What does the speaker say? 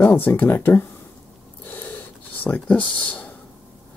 Balancing connector, just like this.